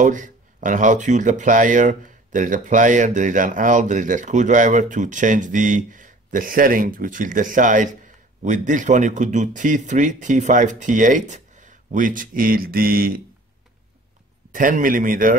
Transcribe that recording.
On how to use the plier. There is a plier, there is an awl, there is a screwdriver to change the setting, which is the size. With this one, you could do T3, T5, T8, which is the 10 millimeter.